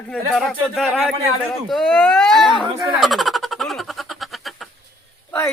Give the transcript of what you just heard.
ધરાક તો ધરાક ને ધરાક તો. મસ્ત લાગ્યું.